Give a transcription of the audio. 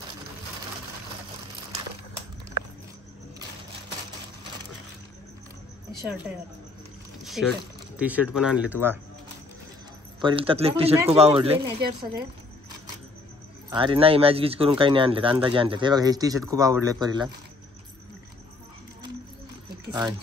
Shirt आहे. Shirt, T shirt पण आणले वा. परील त्यातले एक टी शर्ट खूप आवडले. ह्याच्यावर सगळे. अरे नाही, मॅच गीच करून काही नाही आणले, अंदाजे आणले. हे बघा, हे टी शर्ट खूप आवडले परीला. हा.